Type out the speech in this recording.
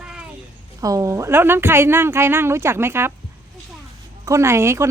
โอ้แล้วนั่นใครนั่งใครนั่งรู้จักไหมครับ คนไหนคน